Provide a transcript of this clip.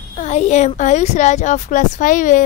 I am Ayush Raj of class 5A.